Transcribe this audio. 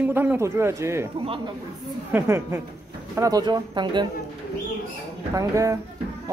친구도 한 명 더 줘야지. 도망가고 있어. 하나 더 줘. 당근. 당근.